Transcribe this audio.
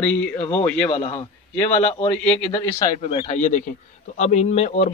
वो ये वाला, हाँ ये वाला, और एक इधर इस साइड पे बैठा है, ये देखें। तो अब इनमें और।